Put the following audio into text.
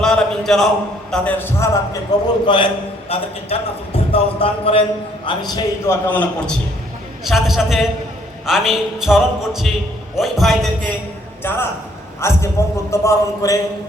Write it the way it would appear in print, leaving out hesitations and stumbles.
আলামিন যেন তাদের শাহাদাতকে কবুল করেন, তাদেরকে জান্নাতুল ফেরদাউস দান করেন, আমি সেই দোয়া কামনা করছি। সাথে সাথে আমি স্মরণ করছি ওই ভাইদেরকে যারা আজকে পঙ্গুত্ব বরণ করে।